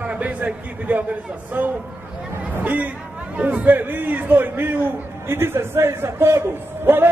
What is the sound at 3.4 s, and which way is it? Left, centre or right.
A man's voice, right.